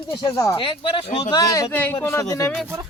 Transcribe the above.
দেশে যাওয়া। একবারে সোজা, এই যে এই কোন দিন আমি একবারে।